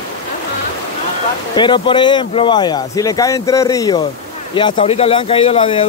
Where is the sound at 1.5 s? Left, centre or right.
Centre.